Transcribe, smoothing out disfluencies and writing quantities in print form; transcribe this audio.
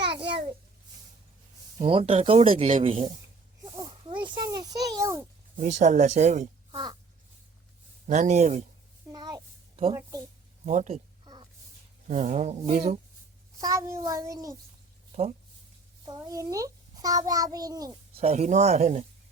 લેવી. મોટર કવડેક લેવી છે? વિલસન છે એવું. વિશાલ છે એવી? હા. નાની એવી? ના. તો? મોટી. મોટી. હા. હા, બીજું? સાવી વાવી નહીં. તો? તો એને સાવી આવી નહીં. સાહી નો આવે ને.